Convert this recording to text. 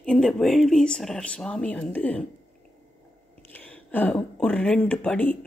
இந்த வேள்வீஸ்வரர் சுவாமி வந்து ஒரு 2 படி.